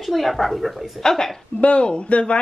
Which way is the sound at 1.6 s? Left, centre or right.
Left.